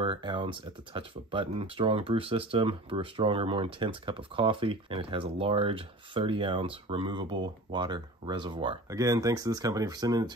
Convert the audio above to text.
Ounce at the touch of a button. Strong brew system, brew a stronger, more intense cup of coffee, and it has a large 30-ounce removable water reservoir. Again, thanks to this company for sending it to